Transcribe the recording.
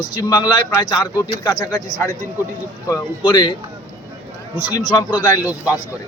পশ্চিমবাংলায় প্রায় 4 কোটির কাছাকাছি, 3.5 কোটির উপরে মুসলিম সম্প্রদায়ের লোক বাস করে।